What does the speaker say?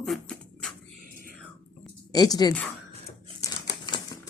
Ecrin.